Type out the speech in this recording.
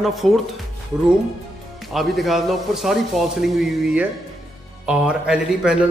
अपना fourth room अभी दिखा देना, ऊपर सारी फॉल सीलिंग हुई हुई है और LED panel.